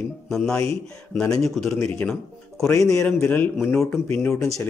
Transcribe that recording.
നന്നായി നനഞ്ഞു കുതിർന്നിരിക്കണം. കുറേ നേരം വിരൽ മുന്നോട്ടും പിന്നോട്ടും.